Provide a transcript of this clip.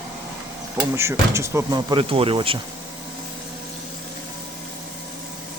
З помощью частотного перетворювача.